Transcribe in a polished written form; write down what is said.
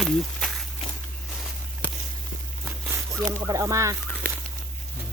ดี เสียมก็บ่ได้เอามา